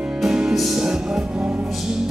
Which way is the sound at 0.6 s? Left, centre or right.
Centre.